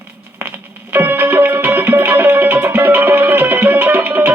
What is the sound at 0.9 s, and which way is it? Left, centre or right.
Music, right.